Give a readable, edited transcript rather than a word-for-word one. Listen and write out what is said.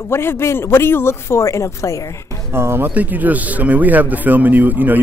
What do you look for in a player? I think we have the film and you